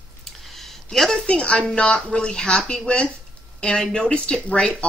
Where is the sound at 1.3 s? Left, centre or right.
Centre.